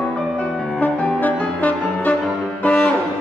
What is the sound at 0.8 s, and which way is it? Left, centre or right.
Music, left.